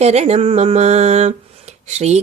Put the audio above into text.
शरणं मम। श्री।